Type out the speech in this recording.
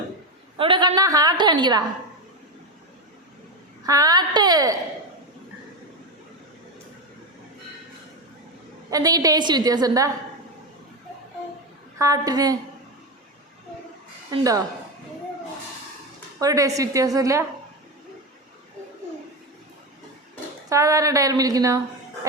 എവിടെ കണ്ണാ heart കാണിക്കടാ. Heart എന്തെങ്കിലും taste വ്യത്യാസം ഉണ്ടോ ഹാർട്ടിന്? ഉണ്ടോ? ഒരു ടേസ്റ്റ് വ്യത്യാസമില്ല. സാധാരണ ഡയറി മിൽക്കിനോ?